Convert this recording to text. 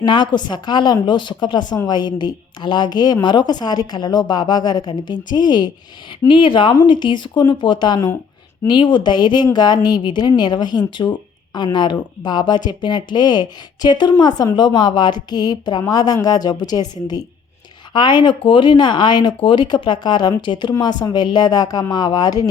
నాకు సకాలంలో సుఖప్రసవం అయింది. అలాగే మరొకసారి కలలో బాబాగారు కనిపించి, నీ రాముని తీసుకొని పోతాను, నీవు ధైర్యంగా నీ విధిని నిర్వహించు అన్నారు. బాబా చెప్పినట్లే చతుర్మాసంలో మా వారికి ప్రమాదంగా జబ్బు చేసింది. ఆయన కోరిక ప్రకారం చతుర్మాసం వెళ్ళేదాకా మా వారిని.